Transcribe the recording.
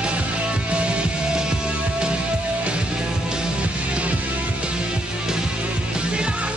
(no speech)